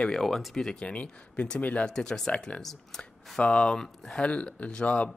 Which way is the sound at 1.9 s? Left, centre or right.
Centre.